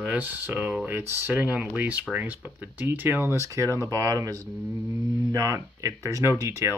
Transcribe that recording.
This, so it's sitting on the leaf springs, but the detail in this kit on the bottom is not, there's no detail.